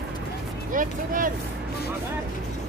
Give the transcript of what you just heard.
8-7.